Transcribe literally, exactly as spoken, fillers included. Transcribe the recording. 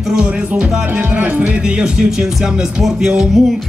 Rezultate, dragi prieteni, eu știu ce înseamnă sport, e o muncă.